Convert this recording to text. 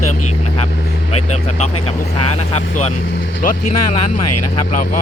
ติมอีกนะครับ ไว้เติมสต็อกให้กับลูกค้านะครับ ส่วนรถที่หน้าร้านใหม่นะครับ เราก็